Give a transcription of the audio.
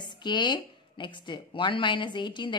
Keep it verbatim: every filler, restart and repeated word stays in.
K. Next one minus eighteen.